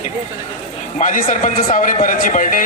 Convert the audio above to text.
माजी सरपंच सावरे भरतजी बर्डे.